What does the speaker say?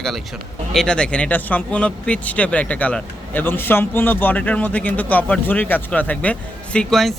Collection. এটা দেখেন, এটা সম্পূর্ণ পিচ টাইপের একটা কালার এবং সম্পূর্ণ বডিটার মধ্যে কিন্তু কপার ঝুড়ির কাজ করা থাকবে, সিকোয়েন্স।